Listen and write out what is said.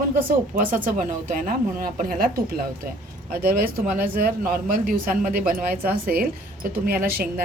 आपण कसं उपवासाचं बनवतोय ना, म्हणून आपण ह्याला तूप लावतोय. अदरवाईज तुम्हाला जर नॉर्मल दिवसांमध्ये बनवायचं असेल तर तुम्ही ह्याला शेंगदाणे.